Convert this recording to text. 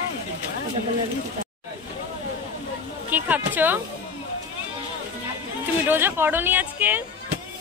কি খাচ্ছ তুমি? রোজা করনি আজকে?